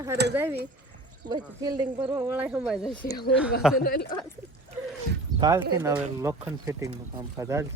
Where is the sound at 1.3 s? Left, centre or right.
Centre.